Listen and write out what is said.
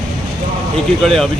एकीकडे.